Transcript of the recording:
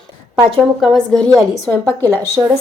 पाचव्या मुक्कामास घरी आली, स्वयंपाक केला. षड.